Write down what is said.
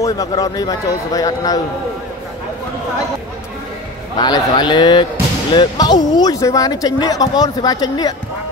យមកក្រុមនេះបាទចូលសវ័យអត់នៅបាទលេខសេវាលើកមកអូយសេវានេះចេញនៀកបងប្អូនសេវាចេញនៀក។